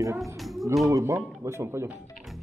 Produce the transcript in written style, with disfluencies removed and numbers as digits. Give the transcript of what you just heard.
Головой бам. Васен, пойдем.